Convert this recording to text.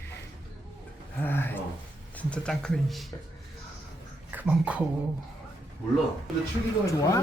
아, 진짜 짱 크네. 이씨. 그만 커. 몰라. 근데 축의금이 좋아?